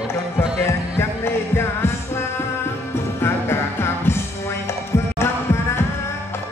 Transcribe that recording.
จนสอดแดงจังได้จากลา อากาศอำนวยเพิ่งธรรมดา